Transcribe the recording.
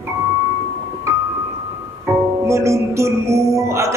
Menuntunmu agar